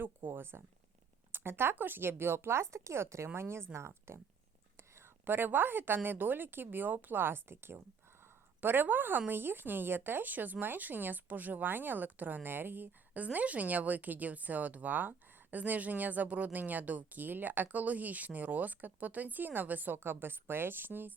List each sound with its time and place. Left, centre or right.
0.0 s speech: right
5.2 s speech: right
8.6 s speech: right
13.2 s speech: right